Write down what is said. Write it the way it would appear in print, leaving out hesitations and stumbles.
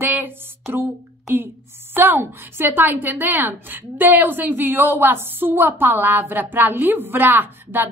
Destruição. Você tá entendendo? Deus enviou a sua palavra para livrar da